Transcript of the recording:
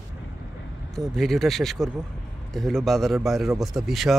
তো ভিডিওটা শেষ করব। এ হলো বাজারের বাইরের অবস্থা, বিশাল।